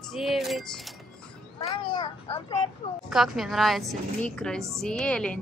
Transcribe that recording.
9. Как мне нравится микрозелень.